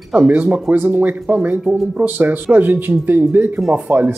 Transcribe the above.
A mesma coisa num equipamento ou num processo. Para a gente entender que uma falha